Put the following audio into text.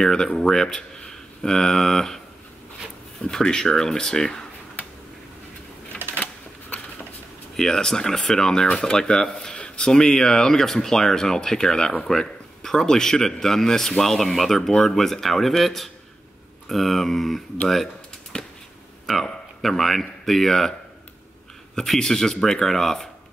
Here that ripped. I'm pretty sure, let me see. Yeah, that's not gonna fit on there with it like that. So let me grab some pliers and I'll take care of that real quick. Probably should have done this while the motherboard was out of it. But, oh, never mind. The pieces just break right off.